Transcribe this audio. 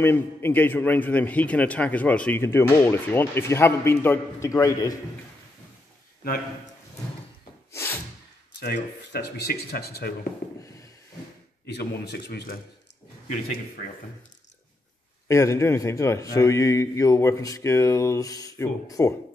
In engagement range with him, he can attack as well, so you can do them all if you want. If you haven't been degraded. No. So that's be 6 attacks in total. He's got more than 6 wounds left. You only taken 3 off him. Yeah, I didn't do anything, did I? No. So your weapon skills, 4. 4.